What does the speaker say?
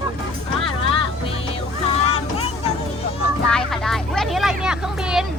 เขาอ่านว่า welcome ได้ค่ะได้อุ้ยอันนี้อะไรเนี่ย เครื่องบิน